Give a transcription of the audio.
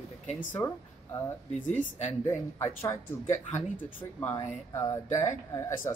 With the cancer disease, and then I try to get honey to treat my dad as a